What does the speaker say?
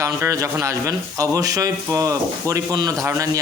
কাউন্টারে যখন আসবেন অবশ্যই পরিপূর্ণ ধারণা নিয়ে।